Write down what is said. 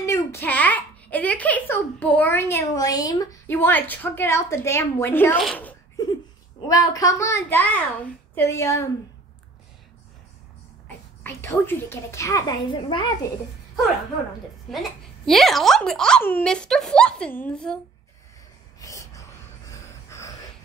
New cat? If your cat's so boring and lame, you want to chuck it out the damn window? Well, come on down to the, I told you to get a cat that isn't rabid. Hold on, just a minute. Yeah, I'm Mr. Fluffins.